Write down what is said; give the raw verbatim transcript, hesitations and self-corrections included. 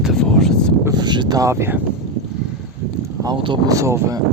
Dworzec w Żytawie. Autobusowy.